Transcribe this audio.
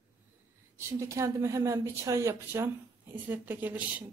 Şimdi kendime hemen bir çay yapacağım. İzzet de gelir şimdi.